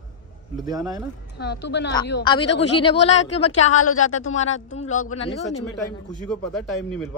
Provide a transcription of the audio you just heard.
लुधियाना है ना? हाँ तू बना लियो। अभी तो खुशी ने बोला कि क्या हाल हो जाता है तुम्हारा, तुम व्लॉग बनाने को सच में टाइम, खुशी को पता है टाइम नहीं मिल।